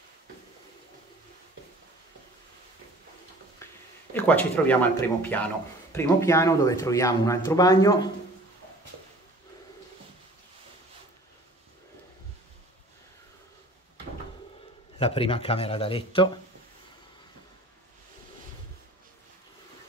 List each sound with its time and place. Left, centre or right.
4.1 s speech: centre
15.0 s speech: centre